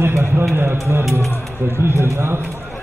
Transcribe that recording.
Stronie, a Kler jest bliżej nas.